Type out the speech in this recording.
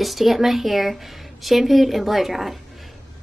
Just to get my hair shampooed and blow dried.